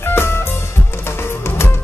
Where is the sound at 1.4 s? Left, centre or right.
Left.